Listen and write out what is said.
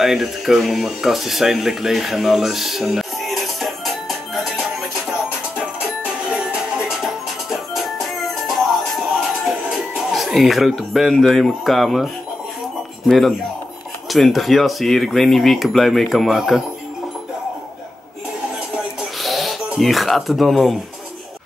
Einde te komen. Mijn kast is eindelijk leeg en alles. En het is één grote bende in mijn kamer. Meer dan 20 jassen hier. Ik weet niet wie ik er blij mee kan maken. Hier gaat het dan om.